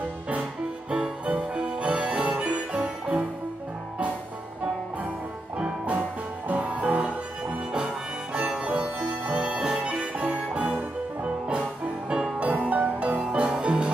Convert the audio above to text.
(no speech)